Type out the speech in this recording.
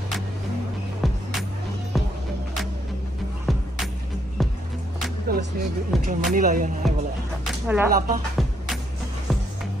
Alas 9, Metro Manila yan. Ay, wala. Wala. Wala pa.